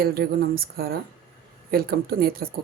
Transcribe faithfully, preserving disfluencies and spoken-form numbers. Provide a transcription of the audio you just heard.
ಎಲ್ರಿಗೂ ನಮಸ್ಕಾರ. Welcome to Netra's.